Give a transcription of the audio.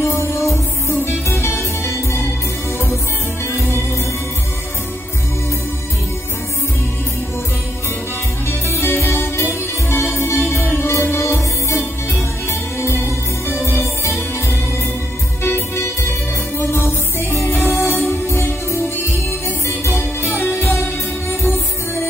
Doloroso para el mundo, Señor. El castigo de Jehová será muy grande y doloroso para el mundo, Señor. Conocerán que tú vives y con dolor te buscarán.